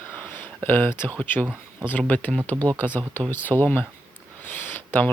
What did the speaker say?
Це хочу зробити мотоблока, заготовити соломи. Там.